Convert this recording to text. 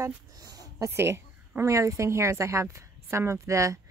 Let's see. Only other thing here is I have some of the